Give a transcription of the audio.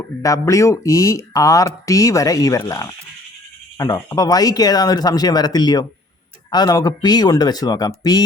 WERT വരെ ഈ വിരലാണ്. കണ്ടോ? അപ്പോൾ വൈക്ക് ഏതാണെന്നൊരു സംശയം വരത്തില്ലയോ? അത് നമുക്ക് പി കൊണ്ട് വെച്ച് നോക്കാം. പി.